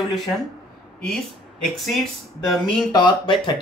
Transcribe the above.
Revolution is exceeds the mean torque by 30.